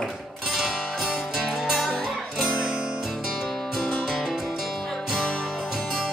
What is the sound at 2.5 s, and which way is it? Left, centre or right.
Music, centre.